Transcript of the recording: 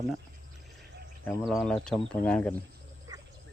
นะ เดี๋ยวมาลองเราชมผลงานกัน